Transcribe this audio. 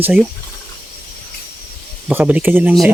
Sa'yo. Baka balikan niya ng may